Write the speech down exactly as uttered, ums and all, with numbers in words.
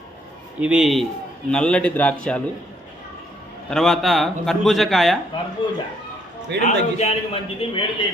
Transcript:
ఇవి నల్లటి ద్రాక్షలు. తర్వాత కర్బూజకాయ. కర్బూజా ఆరోగ్యానికి మంచిది, వేడి.